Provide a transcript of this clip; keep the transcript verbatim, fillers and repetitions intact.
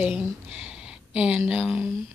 Thing. And, um,